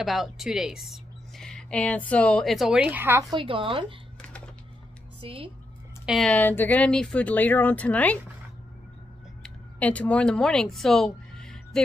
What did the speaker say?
About 2 days. And so it's already halfway gone. See? And they're gonna need food later on tonight and tomorrow in the morning. So they